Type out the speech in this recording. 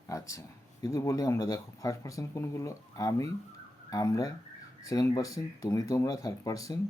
আচ্ছা, যদি বলি আমরা, দেখো, ফার্স্ট পার্সন কোনগুলো? আমি, আমরা। সেকেন্ড পার্সন তুমি, তোমরা। Third person.